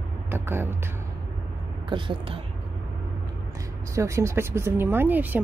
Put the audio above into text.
Такая вот красота. Все, всем спасибо за внимание. Всем.